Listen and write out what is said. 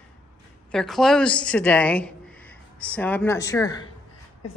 They're closed today, so I'm not sure if